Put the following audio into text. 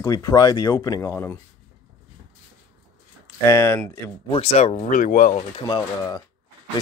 Pry the opening on them, and it works out really well. They come out, they